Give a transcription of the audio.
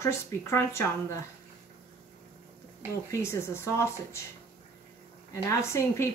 Crispy crunch on the little pieces of sausage. And I've seen people.